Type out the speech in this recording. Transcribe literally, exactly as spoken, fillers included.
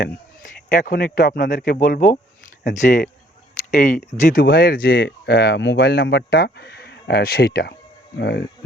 এখন একটু আপনাদেরকে বলবো যে এই জিতু ভাইয়ের যে মোবাইল নাম্বারটা সেইটা।